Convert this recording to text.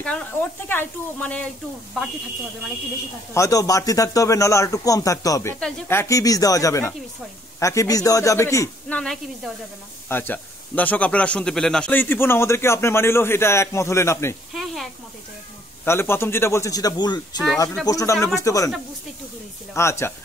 কারণ ওর থেকে একটু মানে একটু বাড়তি থাকতে হবে, মানে একটু বেশি থাকতে হবে, হয়তো বাড়তি থাকতে হবে, নাহলে আর একটু কম থাকতে হবে। একই বীজ দেওয়া যাবে না। একই বীজ দেওয়া যাবে কি? না না, একই বীজ দেওয়া যাবে না। আচ্ছা দর্শক আপনারা শুনতে পেলেন আসলে ইতিপূর্ণ আমাদেরকে আপনি মানে হলো এটা একমত হলেন আপনি? হ্যাঁ হ্যাঁ একমত, এটা একমত। তাহলে প্রথম যেটা বলছেন সেটা ভুল ছিল, আপনি প্রশ্নটা আপনি বুঝতে পারেন? বুঝতে একটু ভুল হয়েছিল। আচ্ছা।